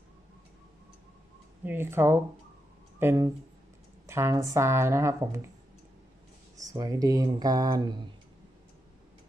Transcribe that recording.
นี่เขา เป็น ทางทรายนะครับผม สวยดีเหมือนกัน